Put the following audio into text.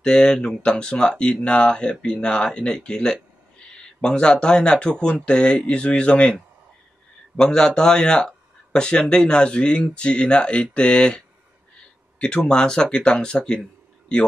Te lungtang sungah itna hehpihna i neih kei leh bangzah ta in ah thukhunte i zui zongin, bangzah ta in ah Pasian deihna zui ing ci-in ah eite kithumansak kitangsakin i